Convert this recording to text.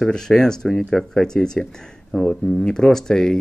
Совершенствование, как хотите. Вот. Не просто.